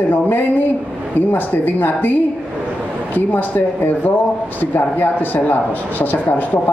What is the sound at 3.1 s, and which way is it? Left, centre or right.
A man's voice, left.